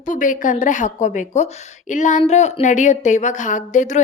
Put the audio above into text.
ಉಪ್ಪು ಬೇಕಂದರೆ ಹಾಕ್ಕೋಬೇಕು, ಇಲ್ಲಾಂದರೆ ನಡೆಯುತ್ತೆ. ಇವಾಗ ಹಾಕದೇ ಇದ್ರೂ.